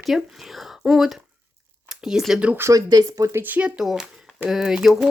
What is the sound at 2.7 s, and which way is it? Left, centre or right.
Speech, right.